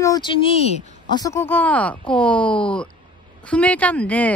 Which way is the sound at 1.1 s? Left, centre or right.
Centre.